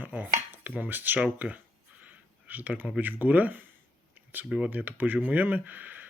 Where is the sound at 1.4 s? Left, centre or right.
Right.